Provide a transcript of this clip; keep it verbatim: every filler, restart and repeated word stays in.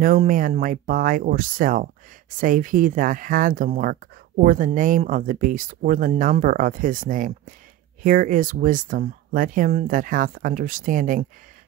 No man might buy or sell, save he that had the mark, or the name of the beast, or the number of his name. Here is wisdom. Let him that hath understanding